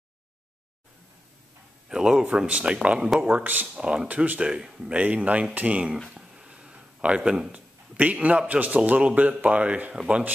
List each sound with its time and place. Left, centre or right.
1.9 s speech: centre
5.0 s speech: right
6.0 s a sound: centre
7.5 s speech: right